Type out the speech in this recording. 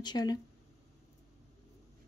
Начале.